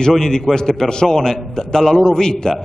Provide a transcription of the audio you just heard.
Bisogni di queste persone, dalla loro vita.